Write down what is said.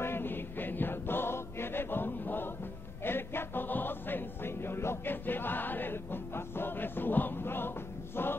Y genial toque de bombo, el que a todos enseñó lo que es llevar el compás sobre su hombro.